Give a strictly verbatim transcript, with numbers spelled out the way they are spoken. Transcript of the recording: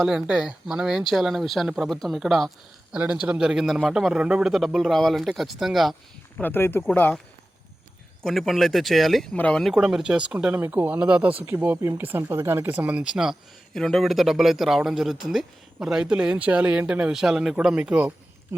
అంటే మనం ఏం చేయాలనే విషయాన్ని ప్రభుత్వం ఇక్కడ వెల్లడించడం జరిగిందనమాట. మరి రెండో విడత డబ్బులు రావాలంటే ఖచ్చితంగా ప్రతి రైతు కూడా కొన్ని పనులు అయితే చేయాలి. మరి అవన్నీ కూడా మీరు చేసుకుంటేనే మీకు అన్నదాత సుఖీభవ పిఎం కిసాన్ పథకానికి సంబంధించిన ఈ రెండో విడత డబ్బులు అయితే రావడం జరుగుతుంది. మరి రైతులు ఏం చేయాలి, ఏంటనే విషయాలన్నీ కూడా మీకు.